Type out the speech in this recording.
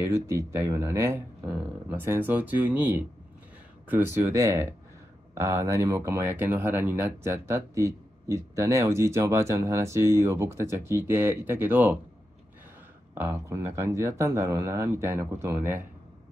るって言ったようなね、まあ、戦争中に空襲で、ああ、何もかも焼け野原になっちゃったって言ったね、おじいちゃんおばあちゃんの話を僕たちは聞いていたけど、ああ、こんな感じだったんだろうな、みたいなことをね。